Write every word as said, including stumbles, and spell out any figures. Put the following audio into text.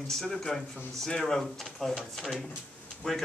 Instead of going from zero to pi by three, we're